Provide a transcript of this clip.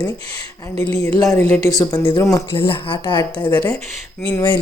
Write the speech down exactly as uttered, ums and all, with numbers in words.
And ಇಲ್ಲಿ ಎಲ್ಲ relatives ಬಂದಿದ್ದರು, ಮಕ್ಕಳೆಲ್ಲ ಆಟ ಆಡ್ತಾ ಇದ್ದಾರೆ. ಮೀನ್ವೈಲ್.